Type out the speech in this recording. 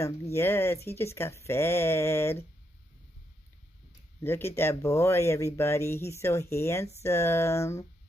Yes, he just got fed. Look at that boy, everybody. He's so handsome.